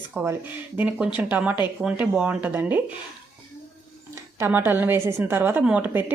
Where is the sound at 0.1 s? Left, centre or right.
Right.